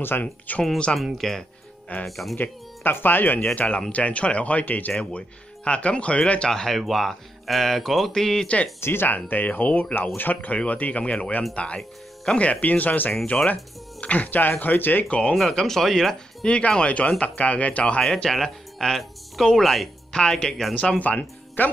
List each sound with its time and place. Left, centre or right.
0.0 s speech: left
0.9 s speech: centre
2.3 s speech: left
3.5 s speech: left
6.5 s speech: centre
8.8 s speech: left
9.1 s speech: left
15.0 s speech: centre
15.3 s speech: centre
16.4 s speech: centre
18.0 s speech: centre
20.1 s speech: centre
21.0 s speech: left